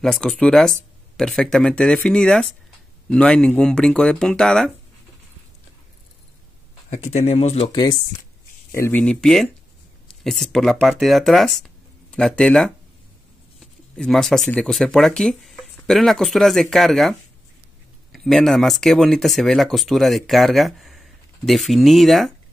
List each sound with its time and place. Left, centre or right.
0.0 s speech: centre
7.1 s speech: left; by 17.1 s centre
18.1 s speech: centre